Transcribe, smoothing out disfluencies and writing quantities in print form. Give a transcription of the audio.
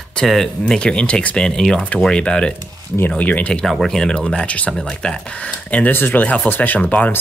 to make your intake spin, and you don't have to worry about it, you know, your intake not working in the middle of the match or something like that. And this is really helpful, especially on the bottom.